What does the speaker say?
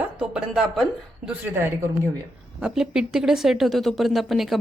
तोपर्यंत आपण दुसरी तयारी करून घेऊया. आपले पीठ तिकडे सेट होतो तोपर्यंत आपण एका